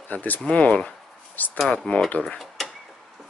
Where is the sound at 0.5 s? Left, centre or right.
Left.